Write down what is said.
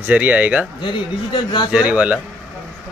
जरी आएगा. जरी, डिजिटल ब्रासो. जरी वाला.